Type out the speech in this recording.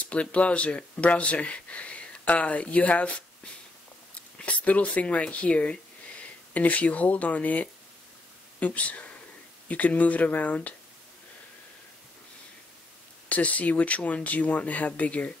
Split browser. You have this little thing right here, and if you hold on it, oops, you can move it around to see which ones you want to have bigger.